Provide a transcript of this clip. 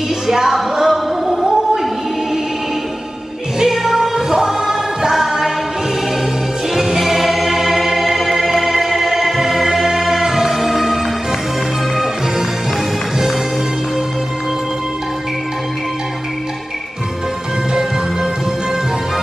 祥和无语，流传在民间。